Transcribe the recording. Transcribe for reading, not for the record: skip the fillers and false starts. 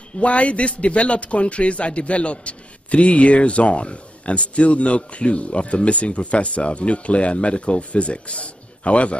Why these developed countries are developed. 3 years on, and still no clue of the missing professor of nuclear and medical physics. However,